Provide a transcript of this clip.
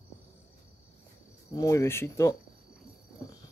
Muy bellito.